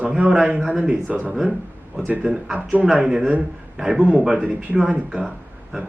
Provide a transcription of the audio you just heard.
헤어라인 하는 데 있어서는 어쨌든 앞쪽 라인에는 얇은 모발들이 필요하니까.